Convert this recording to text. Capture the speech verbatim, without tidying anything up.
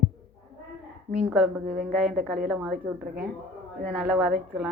மீன் குழம்புக்கு வெங்காயம் தக்காளியெல்லாம் வதக்கி விட்ருக்கேன். இதை நல்லா வதக்கிக்கலாம்.